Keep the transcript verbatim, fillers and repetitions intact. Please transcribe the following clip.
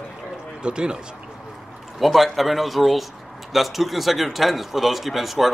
Totino's. One bite, everyone knows the rules. That's two consecutive tens for those keeping score at